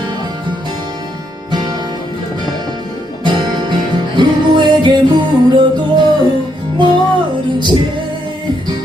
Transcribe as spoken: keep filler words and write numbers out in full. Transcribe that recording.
누구에게 물어도 모른 채.